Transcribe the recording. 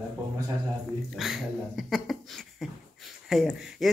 Wala po masasabi. Paminsan lang. Ayun. Yun.